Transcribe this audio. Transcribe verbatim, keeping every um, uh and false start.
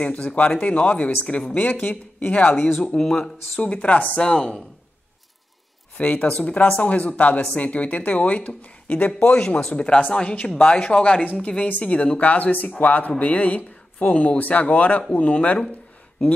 e quarenta e nove, eu escrevo bem aqui e realizo uma subtração. Feita a subtração, o resultado é cento e oitenta e oito. E depois de uma subtração, a gente baixa o algarismo que vem em seguida. No caso, esse quatro bem aí, formou-se agora o número